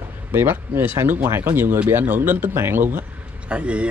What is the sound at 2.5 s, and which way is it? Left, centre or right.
Speech, right.